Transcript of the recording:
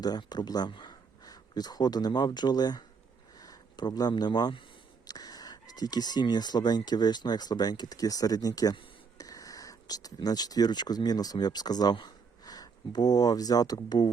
Проблем. Відходу нема бджоли, проблем нема. Тільки сім'ї слабенькі вийшли, ну як слабенькі, такі середняки. На четвірочку з мінусом, я б сказав. Бо взяток був.